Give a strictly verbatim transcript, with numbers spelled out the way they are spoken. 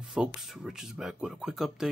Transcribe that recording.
Folks, Rich is back with a quick update.